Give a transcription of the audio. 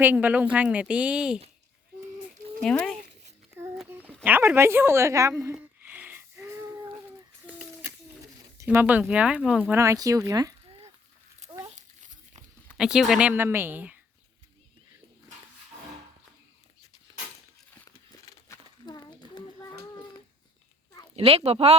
เพลงปะลุงพังเนี่ยตี เห็นไหม อ้าวมันไปอยู่อะครับ สิมาเบิ่งพี่ไหมมาเบิ่งพ่อน้องไอคิวพี่ไหม ไอคิวกับแนมน้ำแหม่ เล็กบ่พ่อ